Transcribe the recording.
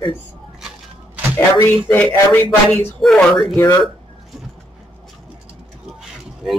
Because everybody's whore here. And